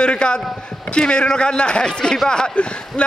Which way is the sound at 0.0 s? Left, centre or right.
Left.